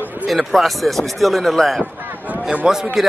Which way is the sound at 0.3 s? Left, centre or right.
Centre.